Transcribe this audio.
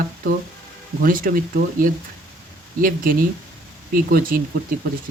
ঘনিষ্ঠ মিত্র Yevgeny Prigozhin কর্তৃক প্রতিষ্ঠিত।